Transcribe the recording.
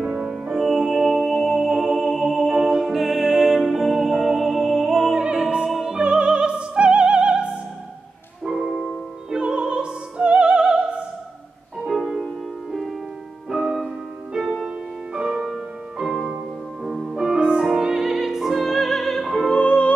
Unde mundo. Justus, Justus. Sit.